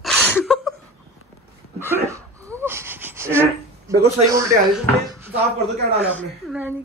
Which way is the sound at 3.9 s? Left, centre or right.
Centre.